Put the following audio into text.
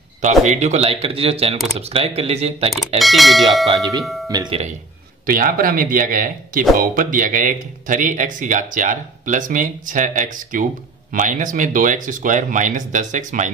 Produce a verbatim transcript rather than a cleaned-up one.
तो आप वीडियो को लाइक कर दीजिए और चैनल को सब्सक्राइब कर लीजिए ताकि ऐसी वीडियो आपको आगे भी मिलती रहे। तो यहाँ पर हमें दिया गया है कि बहुपद दिया गया है कि थ्री एक्स की घात चार प्लस में छः x cube minus में दो x square minus दस एक्स माइनस।